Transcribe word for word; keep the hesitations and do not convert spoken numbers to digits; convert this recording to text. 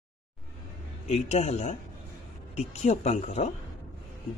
ଏଇଟା ହେଲା ଟିକି ଅପାଙ୍କର।